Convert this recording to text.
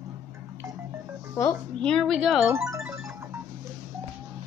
Well, here we go.